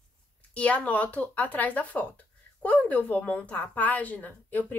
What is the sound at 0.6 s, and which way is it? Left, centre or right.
Speech, centre.